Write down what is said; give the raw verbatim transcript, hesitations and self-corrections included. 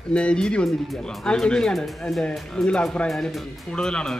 പിന്നെ രീതി വന്നിരിക്കുകയാണ്. അത് എങ്ങനെയാണ് എന്റെ നിങ്ങളുടെ അഭിപ്രായം അതിനെപ്പറ്റി? കൂടുതലാണ്.